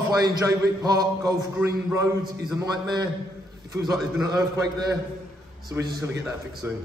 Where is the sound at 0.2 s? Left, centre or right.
Centre.